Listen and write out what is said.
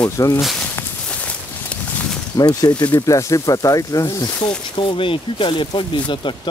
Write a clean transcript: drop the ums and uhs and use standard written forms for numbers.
Molson, là. Même s'il a été déplacé peut-être, là. Je suis convaincu qu'à l'époque des Autochtones,